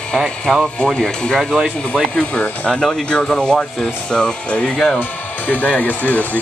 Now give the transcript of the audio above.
At California. Congratulations to Blake Cooper. I know you're going to watch this, so there you go. Good day, I guess, to do this.